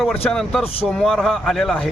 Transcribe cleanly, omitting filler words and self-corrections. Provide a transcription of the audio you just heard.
वर्षानंतर सोमवार हा आलेला आहे.